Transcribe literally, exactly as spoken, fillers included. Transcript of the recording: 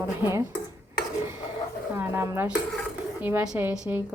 আর আমরা এই বাসায় এসেই।